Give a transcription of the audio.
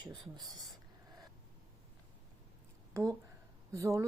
Yaşıyorsunuz siz. Bu zorlu.